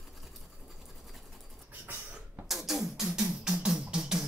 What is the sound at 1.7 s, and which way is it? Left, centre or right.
Beatboxing, right.